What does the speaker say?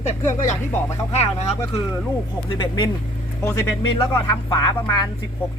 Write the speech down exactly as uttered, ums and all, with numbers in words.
สเต็ปเครื่องก็อย่างที่บอกไปคร่าวๆนะครับ ก็คือลูก หกสิบเอ็ด มิล หกสิบเอ็ด มิล แล้วก็ทำฝาประมาณ